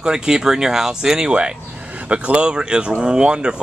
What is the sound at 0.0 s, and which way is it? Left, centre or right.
Speech, centre.